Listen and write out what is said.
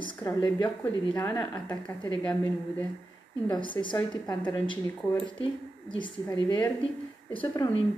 Scrolla i bioccoli di lana attaccati alle gambe nude. Indossa i soliti pantaloncini corti, gli stivali verdi e sopra un